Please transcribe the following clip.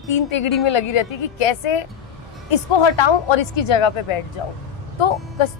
तीन तिगड़ी में लगी रहती है कि कैसे इसको हटाऊं और इसकी जगह पे बैठ जाऊं। तो।